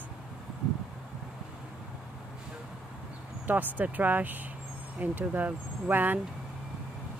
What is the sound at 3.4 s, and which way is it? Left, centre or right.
Speech, right.